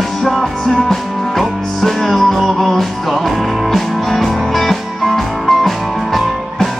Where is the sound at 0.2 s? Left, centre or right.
Centre.